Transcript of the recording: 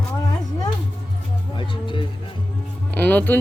নতুন।